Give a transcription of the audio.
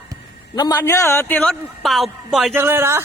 น้ำมันเยอะเหรอตีรถเปล่าบ่อยจังเลยนะ